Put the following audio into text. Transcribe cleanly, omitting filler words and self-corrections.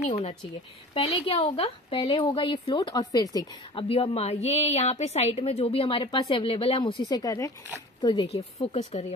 नहीं होना चाहिए। पहले क्या होगा, पहले होगा ये फ्लोट और फिर सिंक। अब ये यहाँ पे साइट में जो भी हमारे पास अवेलेबल है हम उसी से कर रहे हैं। तो देखिए फोकस कर रही है।